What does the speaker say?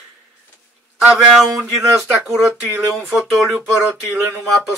Avea un din ăsta cu rotile, un fotoliu pe rotile, numai pe